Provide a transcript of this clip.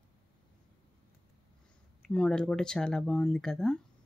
Model కూడా చాలా బాగుంది కదా.